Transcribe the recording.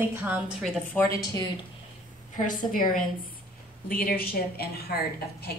Come through the fortitude, perseverance, leadership, and heart of Peggy.